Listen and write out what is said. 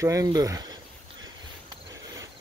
Trying to.